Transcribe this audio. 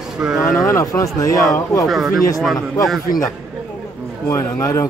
Na nga na France na ye awa, oyo akufi nièce na nga, oyo akufi nga mwana na nga. Donc.